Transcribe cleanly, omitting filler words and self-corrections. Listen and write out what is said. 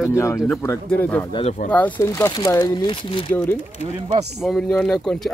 Ñaanal ñëpp rek. Jërëjëf. Waaw, jaajëf. Waaw, sëñ Bass Mbaye ngi nii, suñu jëwriñ. Jëwriñ Bass. Moom it ñoo nekkoon ci.